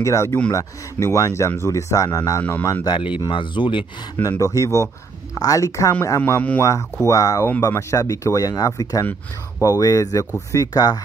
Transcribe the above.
Ya jumla ni uwanja mzuri sana na una mandhari mazuri, na ndo hivyo Ally Kamwe ameamua kuwaomba mashabiki wa Young African waweze kufika.